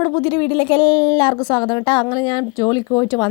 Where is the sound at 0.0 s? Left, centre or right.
Left.